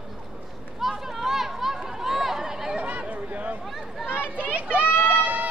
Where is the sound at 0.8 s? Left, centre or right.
Centre.